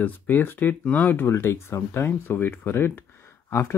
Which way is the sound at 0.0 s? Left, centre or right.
Left.